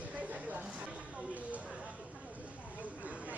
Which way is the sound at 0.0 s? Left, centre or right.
Right.